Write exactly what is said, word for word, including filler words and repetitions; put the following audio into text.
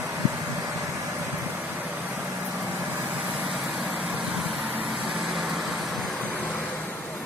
(no speech)